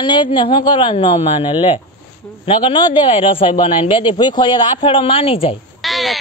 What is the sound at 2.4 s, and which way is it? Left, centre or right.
A man's voice, left.